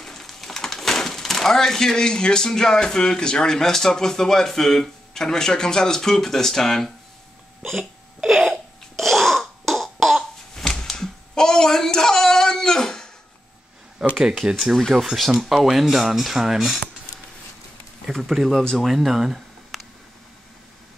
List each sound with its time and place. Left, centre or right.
0.0 s a sound: centre
2.8 s speech: centre
8.2 s a sound: centre
8.9 s throat clearing: centre
10.5 s a sound: centre
14.1 s speech: centre
14.8 s speech: centre
15.1 s speech: centre
18.2 s speech: centre